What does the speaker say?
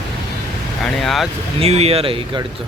आणि आज new year आहे इकडचं.